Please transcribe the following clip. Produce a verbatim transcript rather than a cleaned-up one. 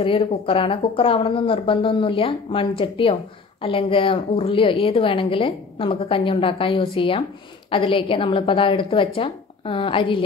ചെറിയൊരു കുക്കറാണ്. കുക്കറാവണമെന്ന് നിർബന്ധമൊന്നുമില്ല. മൺചട്ടിയോ അല്ലെങ്കിൽ ഉരുളിയോ ഏത് വേണമെങ്കിൽ നമുക്ക് കഞ്ഞി ഉണ്ടാക്കാൻ യൂസ് ചെയ്യാം. അതിലേക്ക് നമ്മളിപ്പോൾ അതാ എടുത്ത് വെച്ച അരിയില്ലേ.